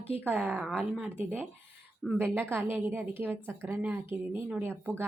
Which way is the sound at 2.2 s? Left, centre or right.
Right.